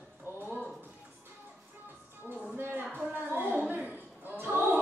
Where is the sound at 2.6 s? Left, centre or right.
Right.